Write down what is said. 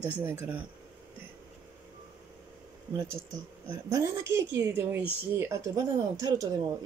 出せないからってもらっちゃった。あ、バナナケーキでもいいし、あとバナナのタルトでも。